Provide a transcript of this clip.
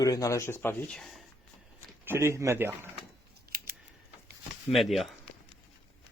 Który należy sprawdzić, czyli media. Media.